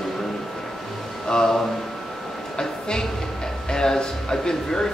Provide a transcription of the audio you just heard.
Or anything. I think as I've been very